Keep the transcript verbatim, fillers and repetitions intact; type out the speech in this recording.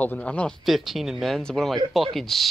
I'm not a fifteen in men's. What am I fucking?